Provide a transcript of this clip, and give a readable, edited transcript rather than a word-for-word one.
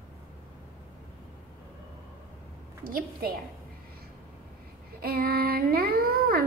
Yep, there. And now I'm